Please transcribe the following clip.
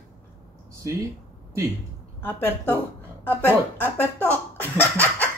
C T. Aperto. Apertok.